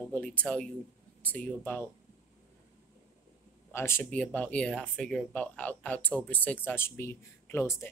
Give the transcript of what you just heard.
Really tell you to you about. I should be about, yeah, I figure about October 6th, I should be close to.